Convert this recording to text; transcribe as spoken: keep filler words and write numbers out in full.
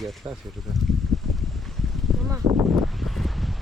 Mama.